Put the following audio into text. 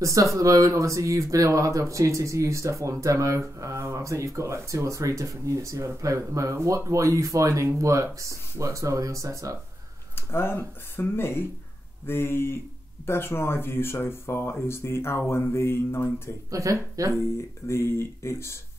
The stuff at the moment, obviously you've been able to have the opportunity to use stuff on demo. I think you've got like 2 or 3 different units you're able to play with at the moment. What are you finding works well with your setup? For me, the best one I've used so far is the LMV 90. Okay, yeah. It's